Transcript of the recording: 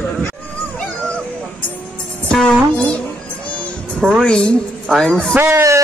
2, 3 and 4.